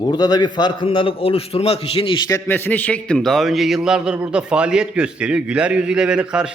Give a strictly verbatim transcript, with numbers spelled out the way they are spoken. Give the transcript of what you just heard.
Burada da bir farkındalık oluşturmak için işletmesini çektim. Daha önce yıllardır burada faaliyet gösteriyor. Güler yüzüyle beni karşı.